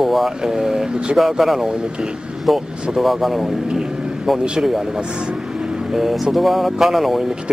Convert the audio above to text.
は、内側からの追い抜きと外側からの追い抜きの2種類あります。外側からの追い抜きと